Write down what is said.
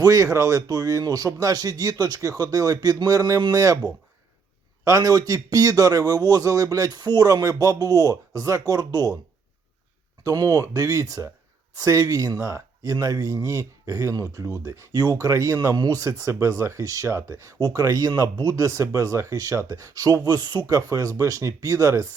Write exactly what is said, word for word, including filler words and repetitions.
Виграли ту війну, щоб наші діточки ходили під мирним небом. А не оті підари вивозили, блядь, фурами бабло за кордон. Тому дивіться, це війна. І на війні гинуть люди. І Україна мусить себе захищати. Україна буде себе захищати. Щоб ви, сука, ФСБшні підари.